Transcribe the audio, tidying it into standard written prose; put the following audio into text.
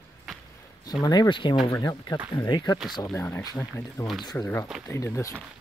So my neighbors came over and helped cut. They cut this all down, actually. I did the ones further up, but they did this one.